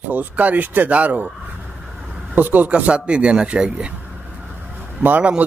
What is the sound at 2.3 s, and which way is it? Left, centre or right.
Speech, right.